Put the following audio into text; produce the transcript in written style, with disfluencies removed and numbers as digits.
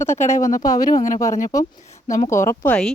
അടുത്ത കടയിൽ വന്നപ്പോൾ അവരും അങ്ങനെ പറഞ്ഞപ്പം നമുക്ക് ഉറപ്പായി.